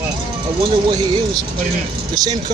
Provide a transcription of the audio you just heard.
I wonder what he used. What do you mean? The same.